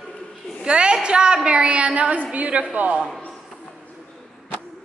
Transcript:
Good job, Marianne. That was beautiful.